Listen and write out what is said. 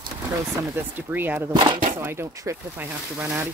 Throw some of this debris out of the way so I don't trip if I have to run out of